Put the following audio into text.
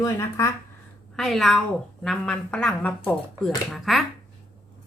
ด้วยนะคะ ให้เรานำมันฝรั่งมาปอกเปลือกนะคะ